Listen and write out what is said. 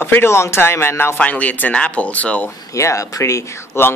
A pretty long time, and now finally it's in Apple. So yeah, pretty long.